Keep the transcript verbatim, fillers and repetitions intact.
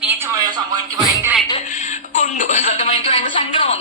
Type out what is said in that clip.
Beach പോയ സംഭവം എനിക്ക് ഭയങ്കരമായിട്ട് കൊണ്ടു. സത്യം പറഞ്ഞാ എനിക്ക് ഭയങ്കര സങ്കടം വന്നു.